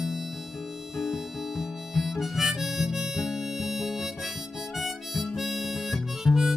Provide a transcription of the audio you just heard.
(no speech)